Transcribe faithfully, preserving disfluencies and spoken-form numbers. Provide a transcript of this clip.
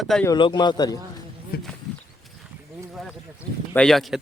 આવતા રહ્યો, લોગમાં આવતા રહ્યો ભાઈ. જો આ.